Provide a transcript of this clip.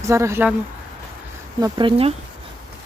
Зараз гляну на прання.